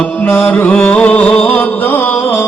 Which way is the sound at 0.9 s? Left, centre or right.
Left.